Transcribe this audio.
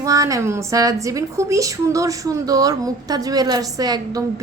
আমি মুসারাত জেবিন। খুবই সুন্দর সুন্দর মুক্তা জুয়েলার্সে একদম।